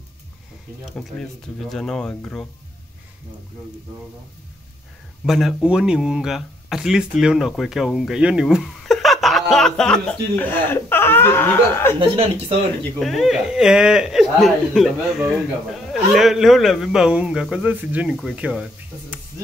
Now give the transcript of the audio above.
Lakini hapo At least vijana wa grow. Na grow kidogo. Bana, huoni unga? At least leo nakuwekea unga. Hiyo ni unga. Ah, nashinda nikisahau nikikumbuka. Ah, nitabeba unga bana. Leo nabeba unga. Kwanza sijui nikuwekea wapi.